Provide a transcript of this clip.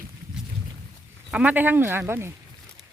เอามาแต่ทางเหนือบ่นี่